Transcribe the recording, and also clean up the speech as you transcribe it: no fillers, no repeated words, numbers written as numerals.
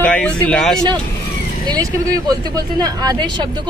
Guys, last Nilesh कभी कभी बोलते बोलते ना आधे शब्द को।